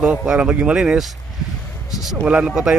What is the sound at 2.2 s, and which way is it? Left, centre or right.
Speech, centre.